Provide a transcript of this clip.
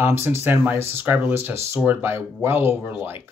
Since then, my subscriber list has soared by well over like